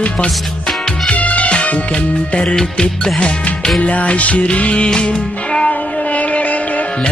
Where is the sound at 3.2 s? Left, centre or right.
Left.